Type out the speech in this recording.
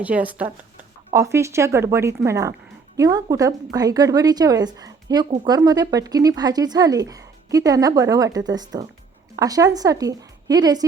असतात. ऑफिसच्या गडबडीत म्हणा किंवा कुठं घाई गडबडीच्या वेळेस हे कुकरमध्ये पटकिनी भाजी झाली की त्यांना बरं वाटत असतं. अशांसाठी ही रेसिपी.